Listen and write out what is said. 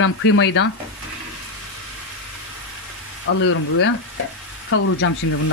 Kıymayı da alıyorum buraya. Kavuracağım şimdi bunları.